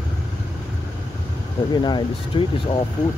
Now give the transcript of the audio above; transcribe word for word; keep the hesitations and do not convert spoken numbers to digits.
Very nice. The street is all food.